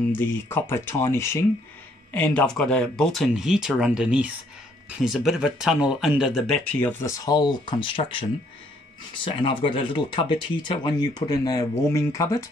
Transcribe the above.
The copper tarnishing, and I've got a built-in heater underneath. There's a bit of a tunnel under the battery of this whole construction. So, and I've got a little cupboard heater, one you put in a warming cupboard.